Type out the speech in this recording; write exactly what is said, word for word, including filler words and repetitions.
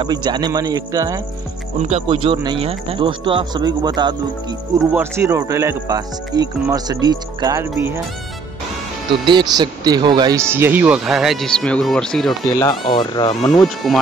अभी जाने माने एक्टर हैं, उनका कोई जोर नहीं है। दोस्तों आप सभी को बता दूं कि उर्वशी रौतेला के पास एक मर्सिडीज कार भी है। तो देख सकते हो गाइस, यही वह घर है जिसमें उर्वशी रौतेला और मनोज कुमार।